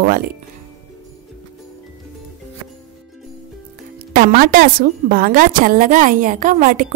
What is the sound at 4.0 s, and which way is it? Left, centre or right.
Music, right.